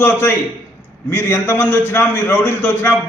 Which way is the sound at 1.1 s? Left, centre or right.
Left.